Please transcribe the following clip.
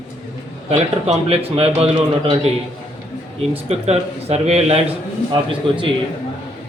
Collector complex మహబూబాబాద్లో ఉన్నటువంటి inspector survey lands ఆఫీస్కి వచ్చి.